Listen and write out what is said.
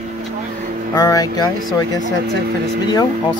Alright guys, so I guess that's it for this video. I'll